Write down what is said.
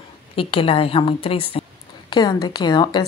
y que la deja muy triste, que dónde quedó el